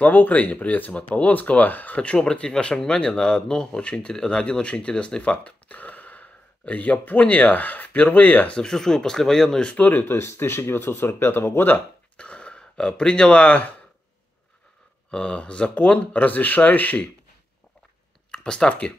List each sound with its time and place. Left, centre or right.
0.0 s speech: left
2.0 s speech: centre; by 8.5 s left
8.5 s speech: centre
9.7 s speech: left
10.0 s speech: left
12.2 s speech: left
15.0 s speech: centre
18.3 s speech: centre